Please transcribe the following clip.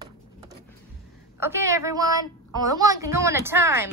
Okay, everyone, only one can go at a time.